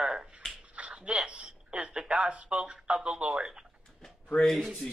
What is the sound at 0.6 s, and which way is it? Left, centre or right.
Speech, right.